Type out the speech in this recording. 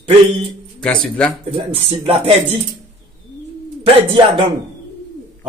Peyi Gran Sid la? Sid la pèdi. Pèdi a gang.